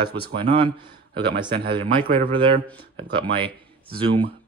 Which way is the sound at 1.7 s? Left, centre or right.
Centre.